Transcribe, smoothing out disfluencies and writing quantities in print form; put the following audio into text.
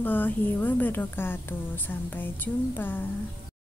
Warahmatullahi wabarakatuh. Sampai jumpa.